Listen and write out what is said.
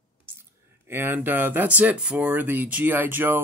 And that's it for the G.I. Joe.